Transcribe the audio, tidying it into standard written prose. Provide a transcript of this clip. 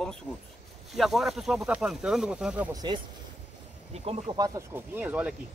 Bons frutos. E agora, pessoal, vou estar plantando, mostrando para vocês de como que eu faço as covinhas. Olha aqui.